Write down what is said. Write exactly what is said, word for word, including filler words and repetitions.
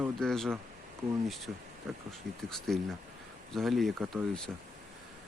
Одежа повністю, також і текстильна. Взагалі я катаюся.